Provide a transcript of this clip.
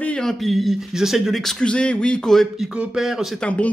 Hein, puis ils essayent de l'excuser, oui, il coopère, c'est un bon